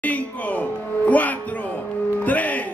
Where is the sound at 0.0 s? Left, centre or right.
Left.